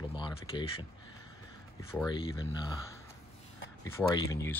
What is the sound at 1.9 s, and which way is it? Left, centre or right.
Speech, centre.